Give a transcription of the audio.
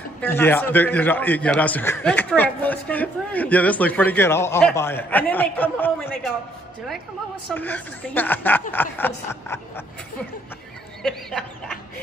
They're not so critical. Yeah, not so critical. This crab looks kind of pretty. Yeah, this looks pretty good. I'll buy it. And then they come home and they go, did I come home with someone else's bean?